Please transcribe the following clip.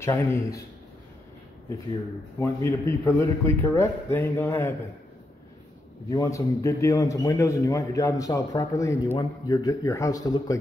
Chinese. If you want me to be politically correct, that ain't gonna happen. If you want some good deal on some windows and you want your job installed properly and you want your house to look like